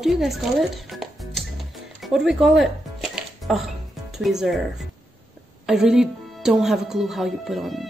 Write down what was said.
What do you guys call it? What do we call it? Oh, tweezer. I really don't have a clue how you put on.